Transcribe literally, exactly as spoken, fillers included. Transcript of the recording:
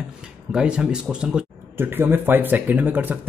Guys हम इस question को चुटकियों में फाइव सेकेंड में कर सकते हैं।